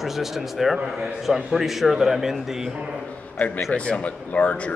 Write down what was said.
Resistance there, so I'm pretty sure that I'm in the I would make it somewhat larger.